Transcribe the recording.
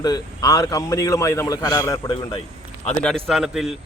6 കമ്പനികളുമായി നമ്മൾ കരാറിലേർപ്പെടുകയുണ്ടായി. അതിന്റെ അടിസ്ഥാനത്തിൽ